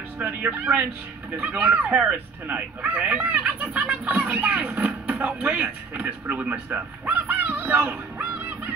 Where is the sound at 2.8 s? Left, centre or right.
Centre.